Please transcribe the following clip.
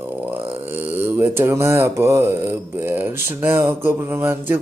വെച്ചേക്കണത്. അപ്പോൾ ഇലക്ഷനൊക്കെ പ്രമാണിച്ച്.